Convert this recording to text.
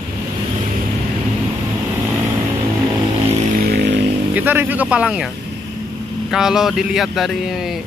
Kita review ke palangnya. Kalau dilihat dari